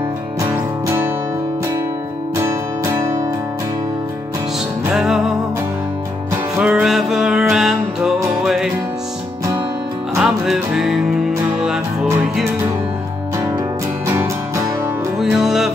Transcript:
So now, forever and always, I'm living a life for you. Oh, your love.